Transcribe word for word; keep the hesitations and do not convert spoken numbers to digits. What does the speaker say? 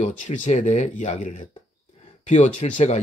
칠 세에 대해 이야기를 했다. 피오 칠 세가.